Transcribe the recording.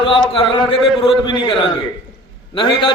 جواب کر لین گے تے ورودھ وی نہیں کراں گے، نہیں تاں۔